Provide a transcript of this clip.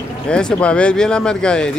Eso, para ver bien la mercadería.